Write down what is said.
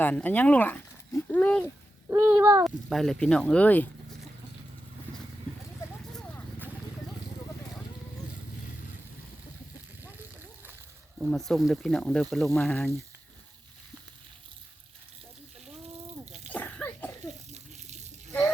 อันยังลูกล่ะ มีบ่ ไปเลยพี่น้องเอ้ย ลงมาส่งเด้อพี่น้องเด้อไปลงมาหาเนี่ย